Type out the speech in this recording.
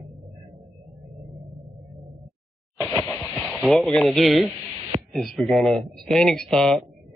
What we're going to do is we're going to standing start.